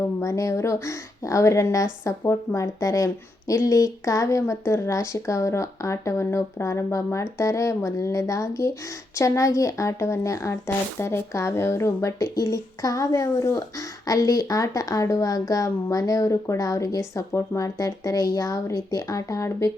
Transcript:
ಮನೆಯವರು ಅವರನ್ನು ಸಪೋರ್ಟ್ ಮಾಡ್ತಾರೆ. ಇಲ್ಲಿ ಕಾವ್ಯ ಮತ್ತು ರಾಶಿಕಾ ಅವರು ಆಟವನ್ನು ಪ್ರಾರಂಭ ಮಾಡ್ತಾರೆ. ಮೊದಲನೇದಾಗಿ ಚೆನ್ನಾಗಿ ಆಟವನ್ನೇ ಆಡ್ತಾ ಇರ್ತಾರೆ ಕಾವ್ಯ ಅವರು. ಬಟ್ ಇಲ್ಲಿ ಕಾವ್ಯ ಅವರು ಅಲ್ಲಿ ಆಟ ಆಡುವಾಗ ಮನೆಯವರು ಕೂಡ ಅವರಿಗೆ ಸಪೋರ್ಟ್ ಮಾಡ್ತಾ ಇರ್ತಾರೆ, ಯಾವ ರೀತಿ ಆಟ ಆಡಬೇಕು.